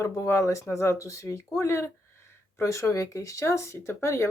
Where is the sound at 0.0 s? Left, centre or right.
Left.